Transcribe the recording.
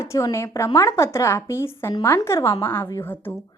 વિદ્યાર્થીઓને પ્રમાણપત્ર આપી સન્માન કરવામાં આવ્યું હતું.